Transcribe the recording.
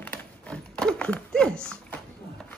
Look at this.